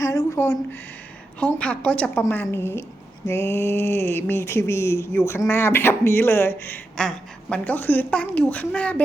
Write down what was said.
ทุกคน ห้องพักก็จะประมาณนี้ นี่มีทีวีอยู่ข้างหน้าแบบนี้เลยอ่ะมันก็คือตั้งอยู่ข้างหน้า